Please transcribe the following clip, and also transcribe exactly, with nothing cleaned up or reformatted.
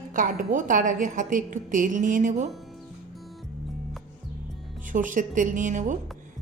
কাটবো তার আগে হাতে একটু তেল নিয়ে নেব, সর্ষের তেল নিয়ে নেব।